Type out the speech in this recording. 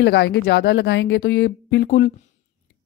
लगाएंगे, ज़्यादा लगाएंगे तो ये बिल्कुल